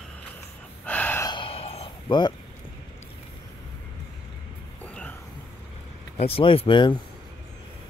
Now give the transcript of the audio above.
But that's life, man.